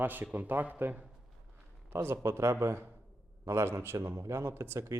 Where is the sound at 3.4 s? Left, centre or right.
Right.